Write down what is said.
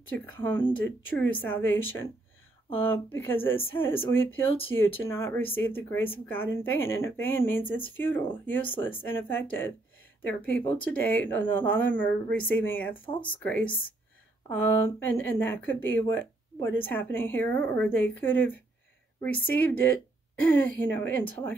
To come to true salvation. Because it says, we appeal to you to not receive the grace of God in vain. And in vain means it's futile, useless, ineffective. There are people today, and a lot of them are receiving a false grace. And that could be what is happening here, or they could have received it, you know, intellectually.